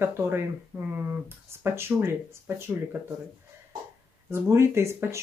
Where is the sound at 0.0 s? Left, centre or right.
Right.